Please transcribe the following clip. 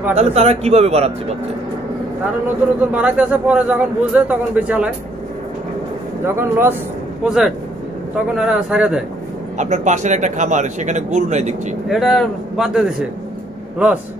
তাহলে তারা কিভাবে বাড়াচ্ছে বাচ্চা? তারা নতুন নতুন বাড়াইতেছে, পরে যখন বুঝে তখন বেচালায়, যখন লস প্রজেক্ট তখন এরা ছাড়িয়ে দেয়। আপনার পাশের একটা খামার, সেখানে গরু নাই দেখছি। এটা বাদ দিয়ে দিছে, লস।